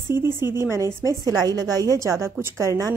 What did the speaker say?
सीधी सीधी मैंने इसमें सिलाई लगाई है, ज़्यादा कुछ करना।